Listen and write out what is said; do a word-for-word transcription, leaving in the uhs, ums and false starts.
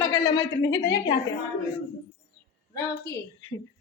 कडल्या मैत्रिणी इथं एक ह्या. राव की.